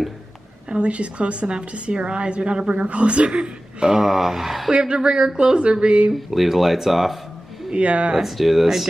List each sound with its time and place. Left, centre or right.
0.7 s a woman's voice: right
4.0 s speech: centre
4.6 s a woman's voice: right
6.1 s speech: centre
7.7 s speech: right
8.2 s speech: centre